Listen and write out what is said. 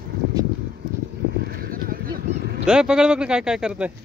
दे पकड पकड, काय काय करत नाही.